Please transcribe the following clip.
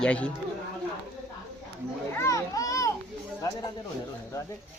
ગયા છીએ.